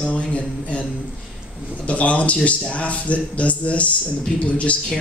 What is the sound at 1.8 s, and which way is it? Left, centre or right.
A man's voice, left.